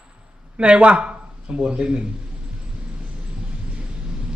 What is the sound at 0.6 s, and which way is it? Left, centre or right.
Speech, right.